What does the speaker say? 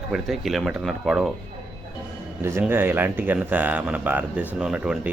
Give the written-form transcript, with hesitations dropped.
పెడితే కిలోమీటర్న్నర పొడవు. నిజంగా ఇలాంటి ఘనత మన భారతదేశంలో ఉన్నటువంటి.